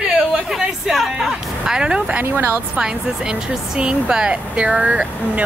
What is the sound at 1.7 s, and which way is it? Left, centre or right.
Speech, centre.